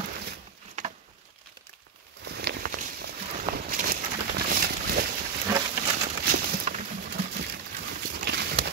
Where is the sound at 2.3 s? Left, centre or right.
Right.